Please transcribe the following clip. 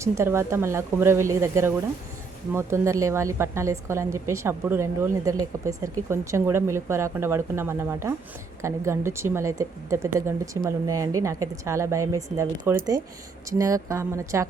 వచ్చిన తర్వాత మళ్ళీ కొమురవెల్లి దగ్గర కూడా తొందర లేవాలి, పట్నాలు వేసుకోవాలని చెప్పేసి అప్పుడు 2 రోజులు నిద్ర లేకపోయేసరికి కొంచెం కూడా మెలకువ రాకుండా పడుకున్నాం అన్నమాట. కానీ గండు చీమలు అయితే పెద్ద పెద్ద గండు చీమలు ఉన్నాయండి. నాకైతే చాలా భయం వేసింది. అవి కొడితే చిన్నగా మన చాక్.